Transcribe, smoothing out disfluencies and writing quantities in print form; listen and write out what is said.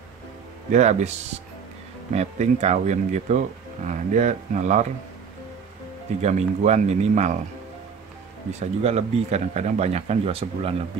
Dia habis mating kawin gitu, nah dia nelor 3 mingguan minimal, bisa juga lebih, kadang-kadang banyakan juga sebulan lebih.